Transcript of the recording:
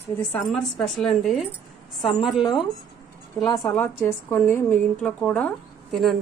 ఇది summer special అండి. సమ్మర్లో ఇలా సలాడ్ చేసుకొని మీ ఇంట్లో కూడా తినండి.